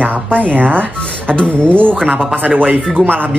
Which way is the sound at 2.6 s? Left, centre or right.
Right.